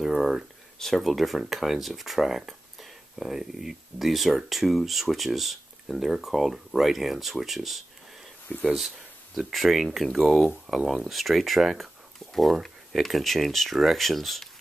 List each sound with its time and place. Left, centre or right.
0.0 s speech: centre
0.7 s speech: centre
9.5 s speech: centre